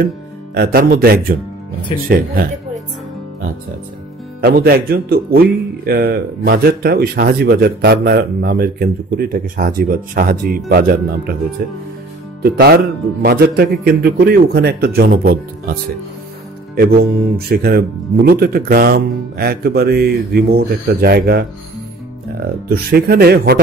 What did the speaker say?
তার মধ্যে একজন সে, হ্যাঁ, আচ্ছা আচ্ছা, তার মধ্যে একজন। তো ওই মাজারটা, ওই শাহাজি বাজার, তার নামের কেন্দ্র করে এটাকে শাহাজি বাজার নামটা হয়েছে। তো তার মাজারটাকে কেন্দ্র করে ওখানে একটা জনপদ আছে এবং সেখানে মূলত একটা গ্রাম, একেবারে রিমোট একটা জায়গা। তো সেখানে হঠাৎ